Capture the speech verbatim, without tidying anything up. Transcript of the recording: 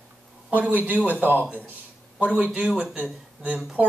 What do we do with all this? What do we do with the, the importance?